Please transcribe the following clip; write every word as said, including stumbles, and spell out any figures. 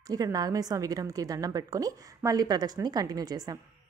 ఇక్కడ నాగమేశ్వర స్వామి విగ్రహంకి దండం పెట్టుకొని మళ్ళీ ప్రదక్షిణని కంటిన్యూ చేసాం.